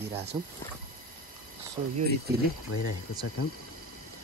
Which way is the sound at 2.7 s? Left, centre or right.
Left.